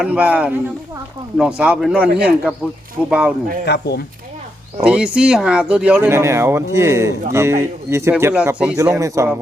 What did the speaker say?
นว่าน้องสาวไปนอนเฮี้ยงกับผู้บ่าวนี่ ครับผม ตี 4 5ตัวเดียวเลยเนาะ เนี่ยเอาวันที่ 27ครับผมจะลงในสอง